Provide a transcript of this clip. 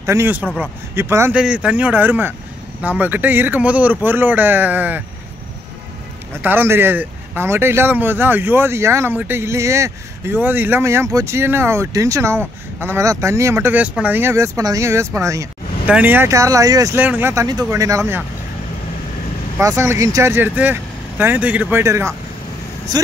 தண்ணி யூஸ் பண்ண போகிறோம். இப்போ தான் தெரியுது தண்ணியோட அருமை. நம்மக்கிட்ட இருக்கும்போது ஒரு பொருளோட தரம் தெரியாது. நம்மக்கிட்ட இல்லாத போது தான் ஐயோ அது ஏன் நம்மக்கிட்ட இல்லையே, ஐயோ அது இல்லாமல் ஏன் போச்சுன்னு டென்ஷன் ஆகும். அந்த மாதிரி தான் தண்ணியை மட்டும் வேஸ்ட் பண்ணாதீங்க, வேஸ்ட் பண்ணாதீங்க, வேஸ்ட் பண்ணாதீங்க. தனியாக கேரளா ஹைவேஸ்லேயே இவனுக்குலாம் தண்ணி தூக்க வேண்டிய நிலமையா. பசங்களுக்கு இன்சார்ஜ் எடுத்து தண்ணி தூக்கிட்டு போயிட்டு இருக்கான்.